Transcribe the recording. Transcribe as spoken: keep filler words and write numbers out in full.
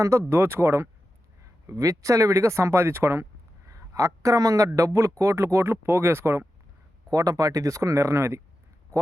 అంతా దోచుకోవడం, విచ్చలవిడిగా సంపాదించుకోవడం, అక్రమంగా డబ్బులు కోట్లు కోట్లు పోగేసుకోవడం కూటమి పార్టీ తీసుకున్న నిర్ణయం అది.